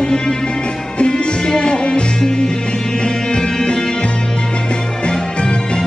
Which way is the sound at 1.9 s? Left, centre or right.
Left.